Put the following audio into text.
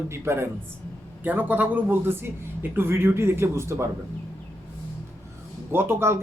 Difference. কেন কথাগুলো বলতেছি একটু ভিডিওটি দেখলে বুঝতে পারবেন। গতকাল।